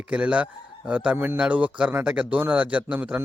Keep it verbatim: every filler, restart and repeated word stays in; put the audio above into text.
केलेला. अ, तामिळनाडू व कर्नाटक या दोन राज्यातनं मित्रांनो.